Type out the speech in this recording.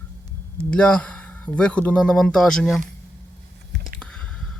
для виходу на навантаження.